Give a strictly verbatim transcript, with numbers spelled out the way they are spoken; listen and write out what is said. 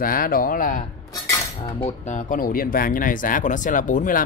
Giá đó là à, một à, con ổ điện vàng như này, giá của nó sẽ là bốn mươi lăm.